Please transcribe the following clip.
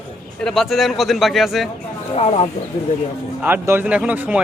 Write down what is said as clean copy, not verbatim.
এটা বাচ্চাদের এখন কদিন বাকি আছে? আর 8-10 দিন দেরি আছে। 8-10 দিন এখনো সময়।